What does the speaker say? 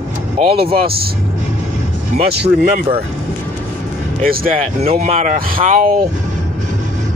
All of us must remember is that no matter how